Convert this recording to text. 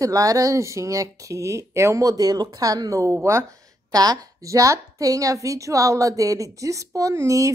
Laranjinha aqui é o modelo canoa, tá? Já tem a videoaula dele disponível.